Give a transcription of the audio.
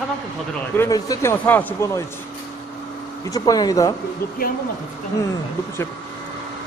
4만큼 더 들어가야 돼요. 그러면 세팅을 4 집어넣어야지. 이쪽 방향이다. 그 높이 한 번만 더 측정해 볼까요? 높이 재봐.